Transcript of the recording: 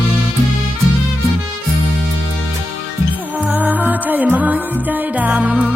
ฟ้าใช่ไหมใจดำ